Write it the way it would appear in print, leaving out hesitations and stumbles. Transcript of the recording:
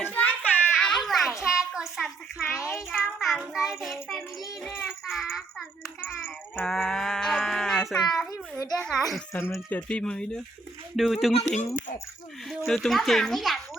ช่วยกดไลค์กดแชร์กด subscribe ให้ช่องฟังสร้อยเพชรแฟมิลี่ด้วยนะคะ ขอบคุณค่ะ ค่ะ แอบดูหน้าตาพี่หมือด้วยค่ะ สุขสันต์วันเกิดพี่มือด้วยดูตุงติง ดูตุงติง ก็อยากรู้